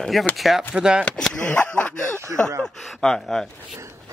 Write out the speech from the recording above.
You have a cap for that? No squirting that shit around. All right, all right.